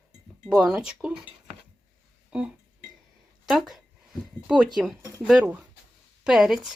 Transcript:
Баночку. Так. Потім беру перець.